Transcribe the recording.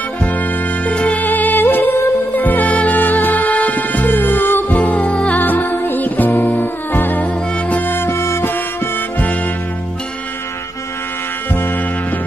แรงน้ำตา รู้ค่าไม่ค่า